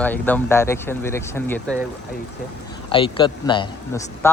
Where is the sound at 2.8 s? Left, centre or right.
Centre.